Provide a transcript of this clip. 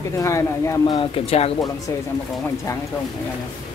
Cái thứ hai là anh em kiểm tra cái bộ lăng xê xem nó có hoành tráng hay không anh em nhé.